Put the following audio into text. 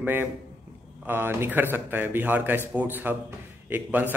में निखर सकता है। बिहार का स्पोर्ट्स हब एक बन सकता।